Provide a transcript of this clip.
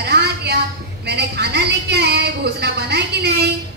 आ गया, मैंने खाना लेके आया है, घोंसला बना है कि नहीं?